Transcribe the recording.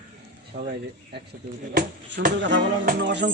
সবাই একসাথে উঠে। সুন্দর কথা বলার জন্য অসংখ্য।